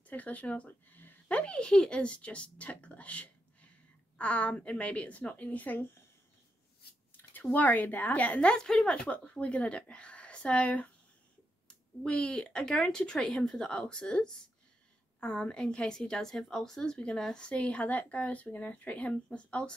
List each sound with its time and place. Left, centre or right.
0.0 s speech: left
1.3 s a woman's voice: left
7.5 s a woman's voice: left